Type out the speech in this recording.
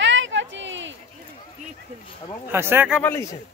হ্যাঁ, সে একা পালিয়েছে।